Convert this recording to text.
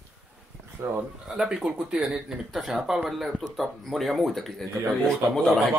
Se on läpikulkutie, niin nimittäin sehän palvelee monia muitakin, eikä pelkästään.